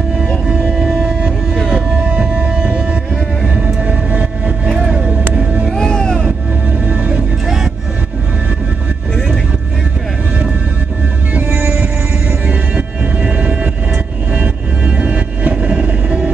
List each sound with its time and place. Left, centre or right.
0.5 s music: centre; by 4.7 s right
4.8 s vehicle: right
5.7 s music: centre
6.9 s music: right
7.4 s music: centre
11.3 s music: right
14.3 s vehicle: right